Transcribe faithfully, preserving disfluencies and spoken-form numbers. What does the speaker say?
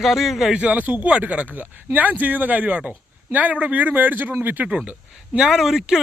കറിയൊക്കെ കഴിച്ച് നല്ല സുഖമായിട്ട് കിടക്കുക. ഞാൻ ചെയ്യുന്ന കാര്യമാട്ടോ. ഞാനിവിടെ വീട് മേടിച്ചിട്ടുണ്ട്, വിറ്റിട്ടുണ്ട്. ഞാൻ ഒരിക്കലും.